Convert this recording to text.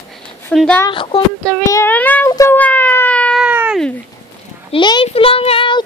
Vandaag komt er weer een auto aan. Leeflange.